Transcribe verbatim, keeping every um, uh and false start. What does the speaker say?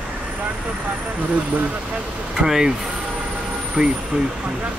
Red Bull. Brave. Brave, brave, brave.